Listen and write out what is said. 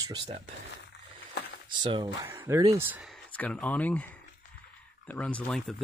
Xtrastep. So there it is. It's got an awning that runs the length of